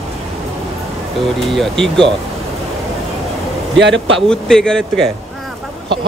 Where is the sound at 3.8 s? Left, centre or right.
Right.